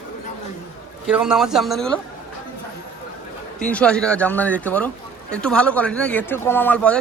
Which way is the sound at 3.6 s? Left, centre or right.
Centre.